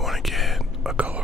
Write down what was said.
Want to get a color.